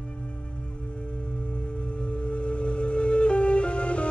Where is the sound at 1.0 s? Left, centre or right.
Left.